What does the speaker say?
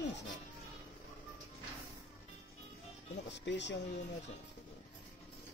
るんですね。これなんかスペーシアム用のやつなんですけど。